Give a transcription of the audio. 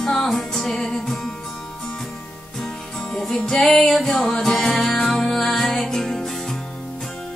Haunted every day of your damn life.